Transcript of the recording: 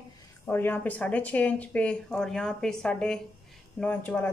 और यहाँ पे 6.5 इंच पे और यहाँ पे 9.5 इंच वाला।